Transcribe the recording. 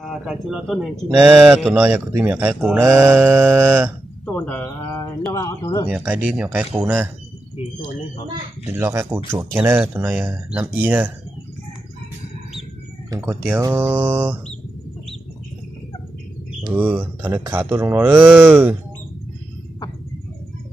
Nè tụi nó giờ cứ tìm cái cù nè, cái đi nhiều cái cù nè, lo cái cù chuột kia nè, tụi nó năm y nè, đừng có tiêu. Ừ, thằng nó khá tôi trong nó đấy.